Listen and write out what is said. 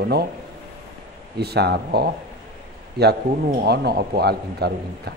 Ono isyarah yakunu ono apa al ingkaru ingkar.